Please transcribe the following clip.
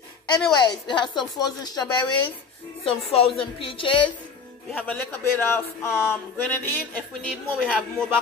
Anyways, we have some frozen strawberries, some frozen peaches. We have a little bit of grenadine. If we need more, we have more back.